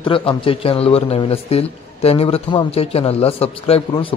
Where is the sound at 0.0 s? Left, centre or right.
Centre.